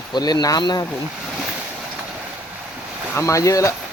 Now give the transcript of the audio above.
คนเล่นน้ำนะครับผม น้ำมาเยอะแล้ว